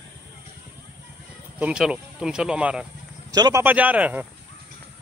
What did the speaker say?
तुम चलो, तुम चलो, हमारा चलो, पापा जा रहे हैं।